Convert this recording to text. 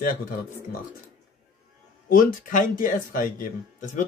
Sehr gut hat er das gemacht. Und kein DRS freigegeben. Das wird